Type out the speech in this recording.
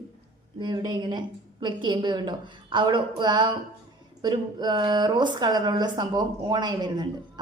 ഇവിടെ ഇങ്ങനെ ക്ലിക്ക് ചെയ്യുമ്പോൾ ഉണ്ടോ, അവിടെ ആ ഒരു റോസ് കളറുള്ള സംഭവം ഓണായി വരുന്നുണ്ട്.